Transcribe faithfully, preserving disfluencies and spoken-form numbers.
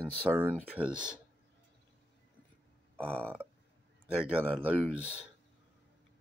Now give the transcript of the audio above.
Concerned 'cause uh, they're gonna lose.